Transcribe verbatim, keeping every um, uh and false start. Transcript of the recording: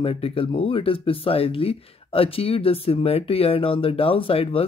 Symmetrical move. It is precisely achieved the symmetry, and on the downside, once